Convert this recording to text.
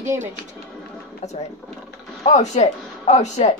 Damaged. That's right. Oh shit. Oh shit.